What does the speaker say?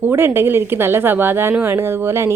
കൂടെ ഉണ്ടെങ്കിൽ എനിക്ക് നല്ല സമാധാനമാണ്. അതുപോലെ.